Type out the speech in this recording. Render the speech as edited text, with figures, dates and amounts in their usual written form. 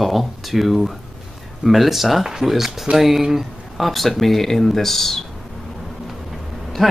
Call to Melissa, who is playing opposite me in this.